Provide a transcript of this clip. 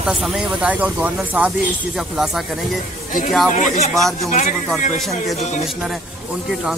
समय ही बताएगा और गवर्नर साहब भी इस चीज़ का खुलासा करेंगे कि क्या वो इस बार जो म्यूनसिपल कॉरपोरेशन के जो कमिश्नर हैं उनकी।